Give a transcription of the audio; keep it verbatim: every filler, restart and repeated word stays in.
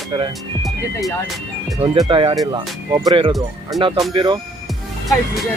ತಂದೆ ತಾಯಿ ಯಾರಿಲ್ಲ. ತಂದೆ ತಾಯಿ ಯಾರಿಲ್ಲ, ಒಬ್ಬರೇ ಇರೋದು. ಅಣ್ಣ ತಮ್ಮದಿರು? ಅಕ್ಕ ಇಬ್ರು.